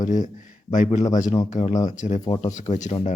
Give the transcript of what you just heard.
ഒരു ബൈബിളിലെ വചനമൊക്കെ ഉള്ള ചെറിയ ഫോട്ടോസൊക്കെ വെച്ചിട്ടുണ്ടായിരുന്നു.